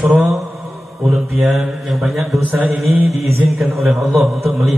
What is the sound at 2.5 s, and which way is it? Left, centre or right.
Mantra, right.